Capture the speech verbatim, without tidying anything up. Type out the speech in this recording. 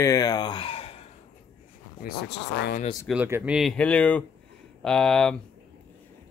Yeah. Let me switch this around. Let's good look at me. Hello. Um,